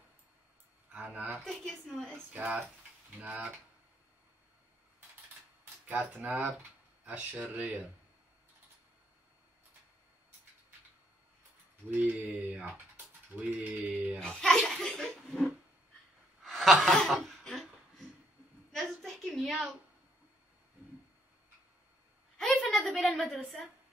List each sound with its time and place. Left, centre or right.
0.9 s a woman's voice: centre
1.4 s a child's voice: centre
2.3 s mantra: right
5.9 s mantra: right
11.9 s mantra: right
13.5 s mantra: right
14.2 s a child's voice: centre
16.4 s chuckle: centre
16.9 s a sound: centre
22.4 s a woman's voice: centre